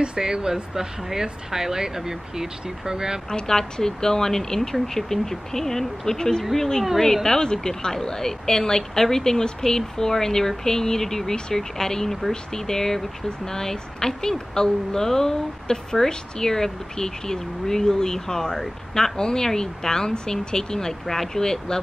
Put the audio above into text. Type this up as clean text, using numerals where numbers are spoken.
Say was the highest highlight of your PhD program? I got to go on an internship in Japan, which was really great. That was a good highlight. And like everything was paid for and they were paying you to do research at a university there, which was nice. I think the first year of the PhD is really hard. Not only are you balancing taking like graduate level